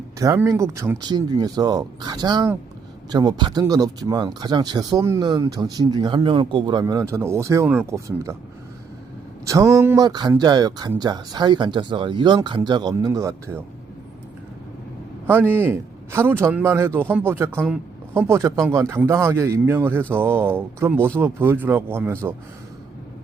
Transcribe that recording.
대한민국 정치인 중에서 가장, 제가 뭐 받은 건 없지만 가장 재수없는 정치인 중에 한 명을 꼽으라면 저는 오세훈을 꼽습니다. 정말 간자예요. 간자. 사이 간자 써가지고 이런 간자가 없는 것 같아요. 아니, 하루 전만 해도 헌법재판관 당당하게 임명을 해서 그런 모습을 보여주라고 하면서.